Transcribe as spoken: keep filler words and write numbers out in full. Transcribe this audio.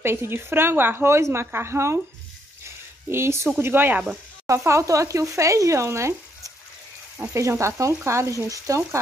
Peito de frango, arroz, macarrão e suco de goiaba. Só faltou aqui o feijão, né? O feijão tá tão caro, gente, tão caro.